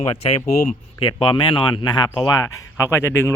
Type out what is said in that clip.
งหวัดชัยภูมิเพจปลอมแน่นอนนะครับ เพราะว่าเขาก็จะดึง